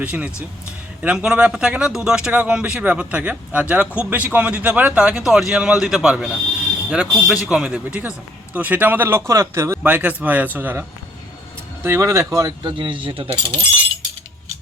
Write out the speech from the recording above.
বেশি নিচ্ছে, এরকম কোনো ব্যাপার থাকে না, 2-10 টাকা কম বেশির ব্যাপার থাকে। আর যারা খুব বেশি কমে দিতে পারে তারা কিন্তু অরিজিনাল মাল দিতে পারবে না, যারা খুব বেশি কমে দেবে, ঠিক আছে? তো সেটা আমাদের লক্ষ্য রাখতে হবে, বাইকার্স ভাই আছো যারা। তো এবারে দেখো আরেকটা জিনিস যেটা দেখাবো।